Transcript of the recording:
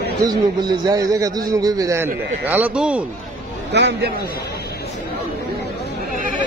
تزنق اللي زي ده تزنق يبعد عنك على طول. كام دي؟